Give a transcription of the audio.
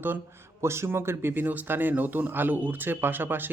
পশ্চিমবঙ্গের বিভিন্ন স্থানে নতুন আলু উঠছে, পাশাপাশি।